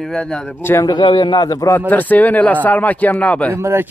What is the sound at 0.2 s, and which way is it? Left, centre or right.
Speech, centre.